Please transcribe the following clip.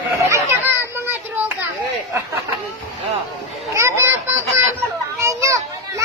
At saka mga droga. Sabi ang pangako sa inyo.